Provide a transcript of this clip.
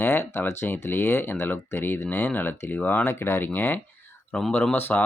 தலைச்சயத்துலேயே எந்த அளவுக்கு தெரியுதுன்னு நல்ல தெளிவான கிடாரிங்க. ரொம்ப ரொம்ப.